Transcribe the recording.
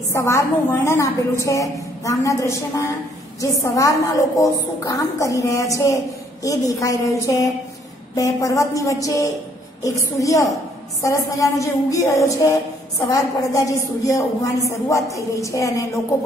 સવારનું વર્ણન આપેલું છે. ગામના દ્રશ્યમાં જે સવારમાં લોકો શું કામ કરી રહ્યા છે એ દેખાઈ રહ્યું છે. બે પર્વતની વચ્ચે એક સૂર્ય સરસ મજાનો જે ઉગી રહ્યો છે. સવાર પડતા જે સૂર્ય ઉગવાની શરૂઆત થઈ રહી છે અને લોકો.